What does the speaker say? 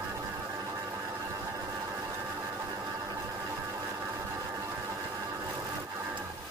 (no speech)